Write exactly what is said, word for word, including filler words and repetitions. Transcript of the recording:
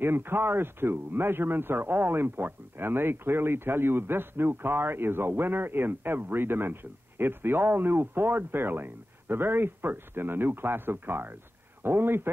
In cars, too, measurements are all important, and they clearly tell you this new car is a winner in every dimension. It's the all-new Ford Fairlane, the very first in a new class of cars. Only